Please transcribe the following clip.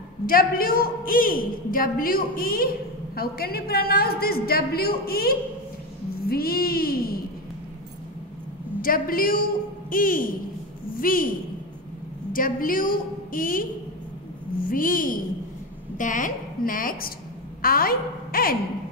W E. W E. How can we pronounce this W E? V. W E. V. W E. V. Then next I N.